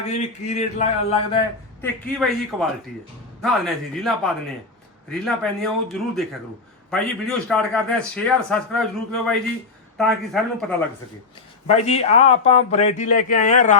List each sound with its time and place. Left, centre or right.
0.1 s a sound: centre
1.8 s a man's voice: centre
10.0 s a man's voice: centre
11.7 s a man's voice: centre